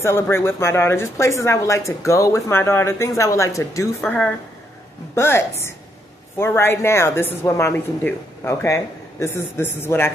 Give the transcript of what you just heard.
Celebrate with my daughter, just places I would like to go with my daughter, things I would like to do for her. But for right now, this is what mommy can do, okay? This is what I